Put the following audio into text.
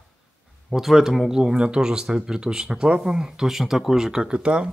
Вот в этом углу у меня тоже стоит приточный клапан, точно такой же, как и там.